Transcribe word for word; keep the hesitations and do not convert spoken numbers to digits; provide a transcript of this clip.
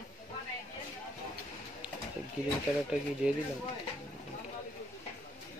Green কালারটা কি দিয়ে দিলাম?